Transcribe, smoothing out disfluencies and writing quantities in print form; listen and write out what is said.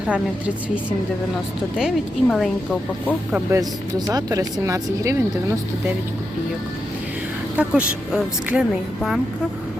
Грамів 38,99 і маленька упаковка без дозатора 17 гривень 99 копійок. Також в скляних банках.